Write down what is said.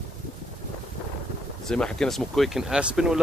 زي ما حكينا اسمه Quaking Aspen ولا.